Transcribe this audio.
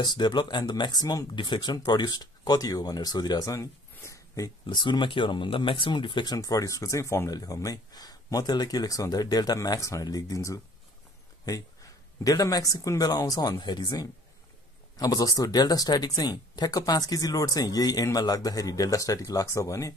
Develop and the maximum deflection produced कति हो भनेर सोधिरहेछ नि है। ल, सुरुमा के गरौँ भन्दा म्याक्सिमम डिफ्लेक्सन प्रड्युसको चाहिँ फर्मुला लेखौँ है। म त्यसलाई के लेख्छु भन्दाखेरि डेल्टा म्याक्स भनेर लेखिदिन्छु है। डेल्टा म्याक्स चाहिँ कुन बेला आउँछ भन्दाखेरि चाहिँ अब जस्तो डेल्टा स्ट्याटिक चाहिँ ठ्याक्क 5 केजी लोड चाहिँ यही एन्डमा लाग्दाखेरि डेल्टा स्ट्याटिक लाग्छ भने।